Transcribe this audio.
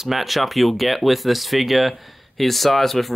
Matchup you'll get with this figure. His size with